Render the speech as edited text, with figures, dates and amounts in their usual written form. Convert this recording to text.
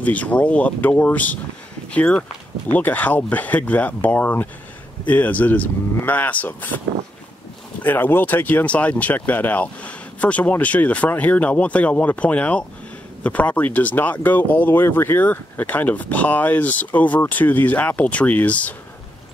These roll-up doors here. Look at how big that barn is. It is massive. And I will take you inside and check that out. First, I wanted to show you the front here. Now, one thing I want to point out, the property does not go all the way over here. It kind of pies over to these apple trees.